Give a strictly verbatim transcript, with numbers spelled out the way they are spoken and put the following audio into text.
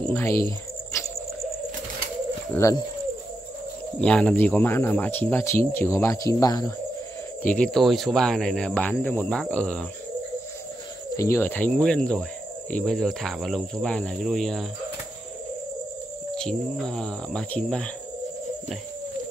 Cũng hay lẫn. Nhà làm gì có mã là mã chín ba chín, chỉ có ba chín ba thôi. Thì cái tôi số ba này là bán cho một bác ở hình như ở Thái Nguyên rồi. Thì bây giờ thả vào lồng số ba là cái đôi chín ba chín ba. Đây.